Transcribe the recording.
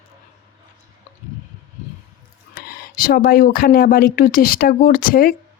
সবাই ওখানে আবার একটু চেষ্টা করছে।